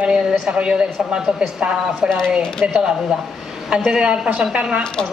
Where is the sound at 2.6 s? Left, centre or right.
Right.